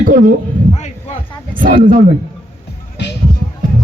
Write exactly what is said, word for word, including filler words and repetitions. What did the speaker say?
করবো। Sound sound ভাই।